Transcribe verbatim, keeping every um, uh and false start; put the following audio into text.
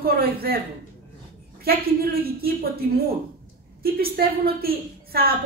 Κοροϊδεύουν, ποια κοινή λογική υποτιμούν, τι πιστεύουν ότι θα